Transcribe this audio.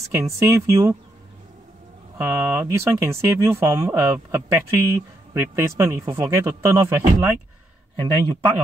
Can save you. This one can save you from a battery replacement if you forget to turn off your headlight and then you park your